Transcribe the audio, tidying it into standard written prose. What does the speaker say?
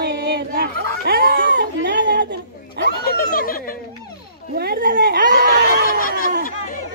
Muerda. ¡Ah! Nada. Muérdele. ¡Ah!